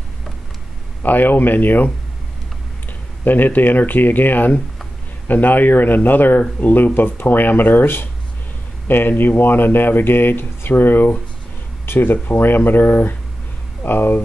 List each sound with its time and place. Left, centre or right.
1.0 s speech: left
3.3 s speech: left